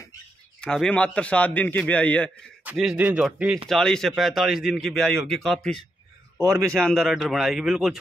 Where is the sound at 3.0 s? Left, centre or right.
Centre.